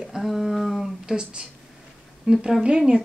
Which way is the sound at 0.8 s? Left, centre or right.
Centre.